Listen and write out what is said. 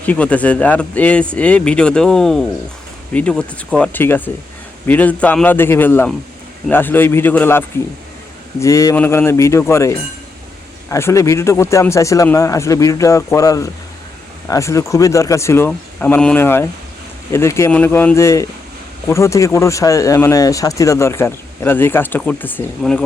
কী করতেছে। আর এ এ ভিডিও করতে, ও ভিডিও করতেছে, কর ঠিক আছে, ভিডিও তো আমরাও দেখে ফেললাম, কিন্তু আসলে ওই ভিডিও করে লাভ কী? যে মনে করেন ভিডিও করে, আসলে ভিডিওটা করতে আমি চাইছিলাম না, আসলে ভিডিওটা করার আসলে খুবই দরকার ছিল আমার মনে হয়। এদেরকে মনে করেন যে কঠোর থেকে কঠোর মানে শাস্তি দেওয়া দরকার, এরা যে কাজটা করতেছে মনে করেন।